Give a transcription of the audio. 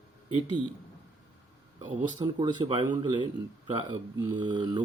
এটি অবস্থান করেছে বায়ুমণ্ডলে প্রায়।